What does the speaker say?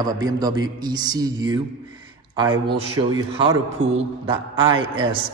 Have a BMW ECU. I will show you how to pull the IS.